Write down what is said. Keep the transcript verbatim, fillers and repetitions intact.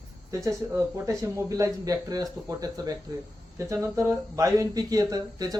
त्याच्या potassium mobilising bacteria असतो, पोटॅशचा bacteria. त्याच्यानंतर बायो एनपीके येतं. त्याच्या.